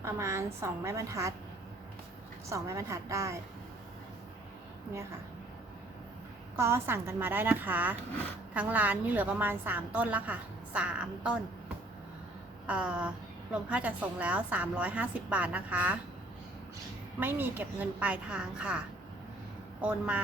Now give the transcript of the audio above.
ประมาณ2ไม้บรรทัด2ไม้บรรทัดได้ เนี่ยค่ะ ก็สั่งกันมาได้นะคะ ทั้งร้านนี่เหลือประมาณ 3 ต้นแล้วค่ะ 3 ต้น รวมค่าจัดส่งแล้ว 350 บาทนะคะ ไม่มีเก็บเงินปลายทางค่ะ โอนมา